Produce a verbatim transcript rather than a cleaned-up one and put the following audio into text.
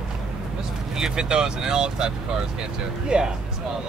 You can fit those in all types of cars, can't you? Yeah. Small.